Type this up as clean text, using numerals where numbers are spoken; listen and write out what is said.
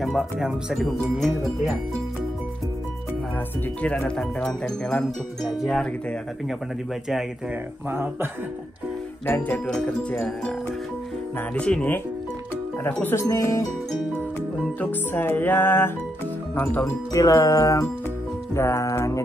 Yang bisa dihubungi seperti ya. Nah, sedikit ada tempelan-tempelan untuk belajar gitu ya, tapi nggak pernah dibaca gitu ya, maaf. Dan jadwal kerja. Nah, di sini ada khusus nih untuk saya nonton film dan.